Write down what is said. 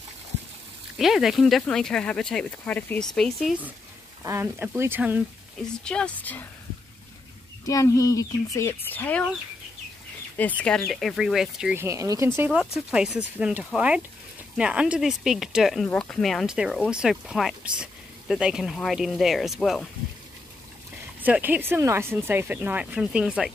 Yeah, they can definitely cohabitate with quite a few species. A blue tongue is just down here, you can see its tail. They're scattered everywhere through here, and you can see lots of places for them to hide. Now, under this big dirt and rock mound, there are also pipes that they can hide in there as well. So it keeps them nice and safe at night from things like